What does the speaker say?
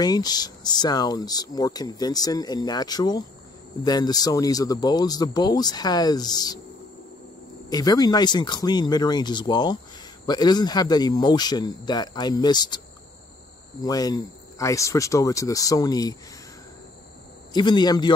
Range sounds more convincing and natural than the Sony's or the Bose. The Bose has a very nice and clean mid-range as well, but it doesn't have that emotion that I missed when I switched over to the Sony. Even the MDR.